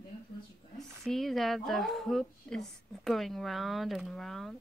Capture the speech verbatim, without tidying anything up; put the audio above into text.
See that the hoop is going round and round.